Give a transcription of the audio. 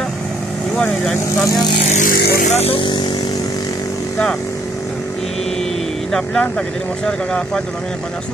Y bueno, y algún camión contrato y está. Y la planta que tenemos cerca, cada asfalto también en Panazú.